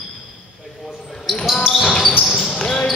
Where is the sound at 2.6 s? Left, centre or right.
Centre.